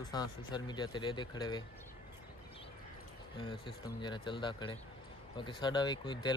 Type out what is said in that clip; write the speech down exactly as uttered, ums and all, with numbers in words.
तुसां social media ते ॾेहदे खड़े वे system जरा चलदा खड़े। बाकी साडा भी कोई दिल।